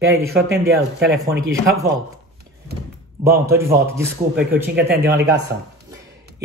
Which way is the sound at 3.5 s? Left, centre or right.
Centre.